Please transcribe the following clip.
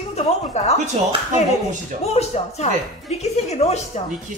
지금부터 먹어볼까요? 그쵸? 한번 먹어보시죠. 먹어보시죠. 자, 네. 리키 3개 넣으시죠. 리키.